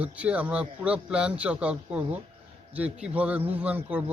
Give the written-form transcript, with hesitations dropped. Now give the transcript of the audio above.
হচ্ছে আমরা পুরো plan chalk out করব যে কিভাবে মুভমেন্ট করব।